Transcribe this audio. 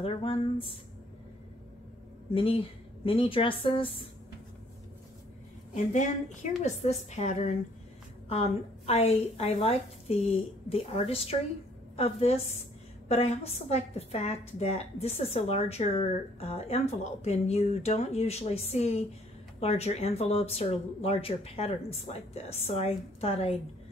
Other ones, mini dresses. And then here was this pattern. I liked the artistry of this, but I also like the fact that this is a larger envelope, and you don't usually see larger envelopes or larger patterns like this. So I thought I'd